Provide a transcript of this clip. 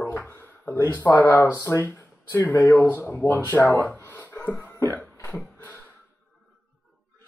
Rule. At least 5 hours sleep, 2 meals, and 1 shower. Yeah.